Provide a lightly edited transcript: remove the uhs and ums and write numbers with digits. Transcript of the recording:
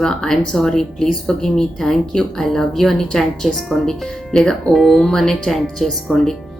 I'm sorry, please forgive me, thank you, I love you అని chant చేసుకోండి, లేదా ఓం అనే చాంట్ చేసుకోండి.